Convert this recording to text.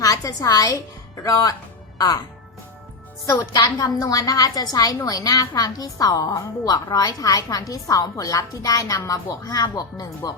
จะใช้ ร้อย สูตรการคำนวณนะคะ จะใช้หน่วยหน้าครั้งที่ 2 บวกร้อยท้ายครั้งที่ 2 ผลลัพธ์ที่ได้นำมาบวก 5 บวก 1 บวก